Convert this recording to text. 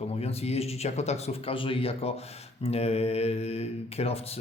Mówiąc, i jeździć jako taksówkarze i jako kierowcy.